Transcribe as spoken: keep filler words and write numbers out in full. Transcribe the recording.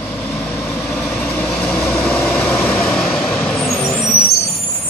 (no speech)